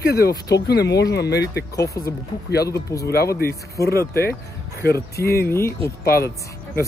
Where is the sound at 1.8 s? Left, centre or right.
Centre.